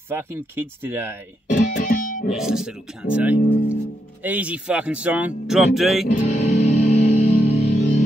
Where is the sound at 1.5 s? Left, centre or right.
Left.